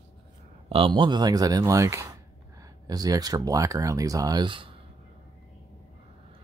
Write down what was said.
One of the things I didn't like is the extra black around these eyes.